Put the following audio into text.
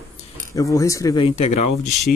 Eu vou reescrever a integral de x.